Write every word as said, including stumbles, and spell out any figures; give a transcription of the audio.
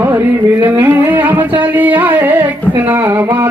मिलन में हम चली आए कितना।